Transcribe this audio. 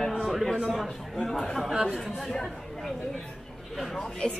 Le bon endroit. Ah putain. Est-ce